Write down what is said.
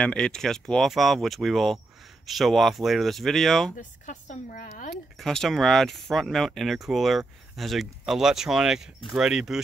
HKS blow-off valve, which we will show off later this video. This custom rad. Custom rad front mount intercooler. Has an electronic Greddy boost.